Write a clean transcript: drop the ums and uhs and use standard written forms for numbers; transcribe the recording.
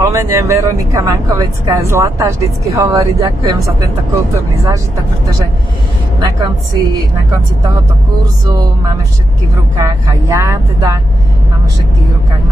Spomeniem, Veronika Mankovecká, zlatá, vždycky hovorí, ďakujem za tento kultúrny zážitok, pretože na konci tohoto kurzu máme všetky v rukách, a ja teda máme všetky v rukách.